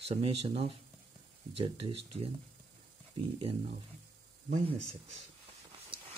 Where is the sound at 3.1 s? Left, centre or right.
Right.